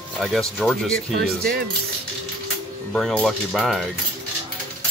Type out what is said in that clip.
I guess George's key is dibs. Bring a lucky bag.